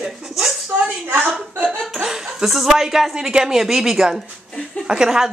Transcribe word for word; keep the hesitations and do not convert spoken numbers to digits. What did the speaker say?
What's funny now? This is why you guys need to get me a B B gun. I could have had.